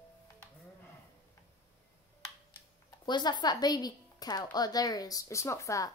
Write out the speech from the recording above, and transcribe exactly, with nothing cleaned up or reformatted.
Where's that fat baby cow? Oh, there it is. It's not fat.